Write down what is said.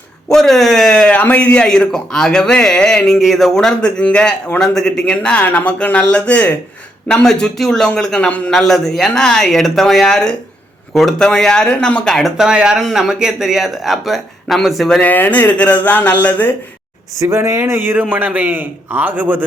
ஒரு அமைதியாக இருக்கும். ஆகவே நீங்கள் இதை உணர்ந்துக்குங்க. உணர்ந்துக்கிட்டீங்கன்னா நமக்கும் நல்லது, நம்ம சுற்றி உள்ளவங்களுக்கு நல்லது. ஏன்னா எடுத்தவன் யார், கொடுத்தவன் யார், நமக்கு அடுத்தவன் யாருன்னு நமக்கே தெரியாது. அப்போ நம்ம சிவனேன்னு இருக்கிறது தான் நல்லது. சிவனேன்னு இருமணமே ஆகுவது.